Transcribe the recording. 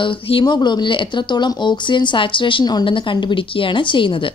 ഹീമോഗ്ലോബിനിൽ എത്രത്തോളം oxygen saturation ഉണ്ടെന്ന് കണ്ടുപിടിക്കുകയാണ് ചെയ്യുന്നത്.